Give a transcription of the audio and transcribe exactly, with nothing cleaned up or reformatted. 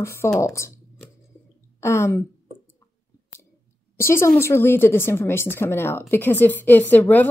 Fault. Um, she's almost relieved that this information is coming out, because if, if the